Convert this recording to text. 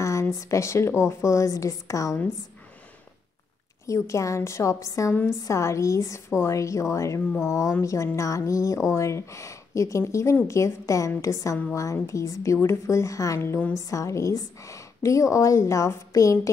And special offers, discounts. You can shop some saris for your mom, your nani, or you can even give them to someone, these beautiful handloom saris. Do you all love painting?